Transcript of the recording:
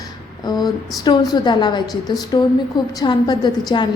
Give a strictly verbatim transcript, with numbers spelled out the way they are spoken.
स्टोनसुद्धा लावायचे. तर स्टोन मी खूप छान पद्धतीचे आणले.